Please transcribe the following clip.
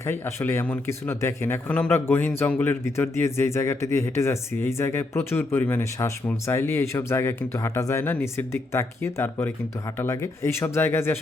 আসলে এমন কিছু না। দেখেন এখন আমরা গহীন জঙ্গলের ভিতর দিয়ে যেই জায়গাটা দিয়ে হেঁটে যাচ্ছি, এই জায়গায় প্রচুর পরিমাণে শ্বাসমূল। চাইলে এইসব জায়গায় কিন্তু হাঁটা যায় না, নিচের দিক তাকিয়ে তারপরে কিন্তু হাঁটা লাগে। এইসব জায়গায় যে।